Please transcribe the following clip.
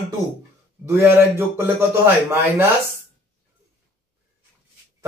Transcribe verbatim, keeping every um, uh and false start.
Two, দুই আর এক যোগ করলে কত হয়? মাইনাস।